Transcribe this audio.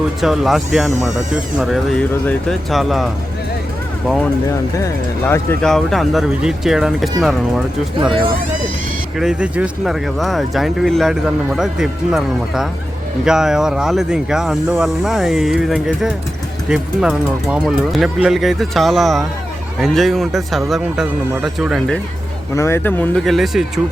ఉత్సవం last day అనమాట. చూస్తున్నారు కదా, ఈ రోజు అయితే చాలా బాగుంది. అంటే లాస్ట్ డే కాబట్టి అందరు విజిట్ చేయడానికి ఇస్తున్నారు అనమాట. చూస్తున్నారు కదా, ఇక్కడైతే చూస్తున్నారు కదా, జాయింట్ వీల్ లాంటిది అనమాట తిప్పుతున్నారు అనమాట. ఇంకా ఎవరు రాలేదు ఇంకా, అందువలన ఈ విధంగా అయితే తిప్పుతున్నారు అనమాట. మామూలు చిన్నపిల్లలకి అయితే చాలా ఎంజాయ్గా ఉంటుంది, సరదాగా ఉంటుంది అనమాట. చూడండి, మనమైతే ముందుకు వెళ్ళేసి.